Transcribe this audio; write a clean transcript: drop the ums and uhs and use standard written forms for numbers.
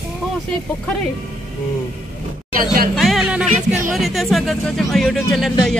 ହଁ, ସେ ପୋଖରୀ। ହାଇ, ହ୍ୟାଲୋ, ନମସ୍କାର, ମୁଁ ରୀତା, ସ୍ୱାଗତ କରୁଛି ମୋ ୟୁଟ୍ୟୁବ୍ ଚ୍ୟାନେଲ୍। ଦ।